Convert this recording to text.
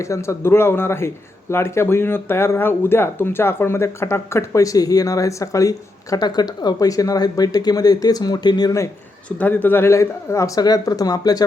पैशांचा दुरळा होणार आहे. लाडक्या बहिणींनो, तयार राहा, उद्या तुमच्या अकाउंटमध्ये खटाखट पैसे हे येणार आहेत. सकाळी खटाखट पैसे येणार आहेत. बैठकीमध्ये तेच मोठे निर्णय सुद्धा तिथं झालेले आहेत. सगळ्यात प्रथम आपल्या.